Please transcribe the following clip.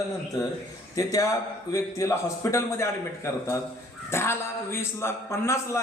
नंतर ते त्या व्यक्तीला हॉस्पिटलमध्ये ॲडमिट करतात. 10 लाख, 20 लाख, 50 लाख.